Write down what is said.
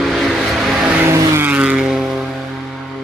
(no speech)